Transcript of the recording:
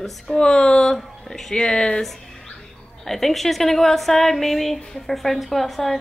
From school, there she is. I think she's going to go outside, maybe, if her friends go outside.